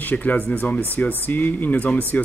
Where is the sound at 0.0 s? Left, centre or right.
Left.